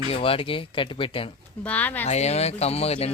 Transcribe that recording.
వాటికి కట్టి పెట్టాను. బాగా అవేమో కమ్మగా.